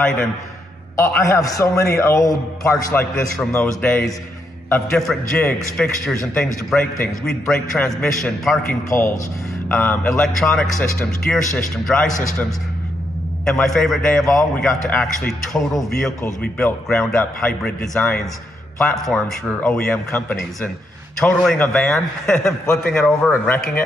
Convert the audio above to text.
And I have so many old parts like this from those days of different jigs, fixtures, and things to break things. We'd break transmission, parking poles, electronic systems, gear system, drive systems. And my favorite day of all, we got to actually total vehicles we built ground up hybrid designs, platforms for OEM companies. And totaling a van, flipping it over and wrecking it.